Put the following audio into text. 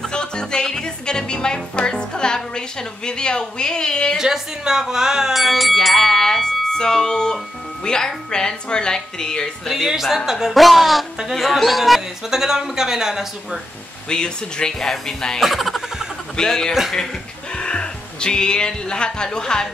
So today, this is gonna be my first collaboration video with Justin Maclay! Yes! So, we are friends for like 3 years na, 3 years na, tagal na. Tagal na, matagal na guys. Matagal na kami magkakilala, super. We used to drink every night. Beer, gin, lahat halo-halo.